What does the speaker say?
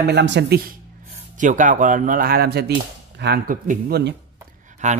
25 cm, chiều cao của nó là 25 cm, hàng cực đỉnh luôn nhé. Hàng.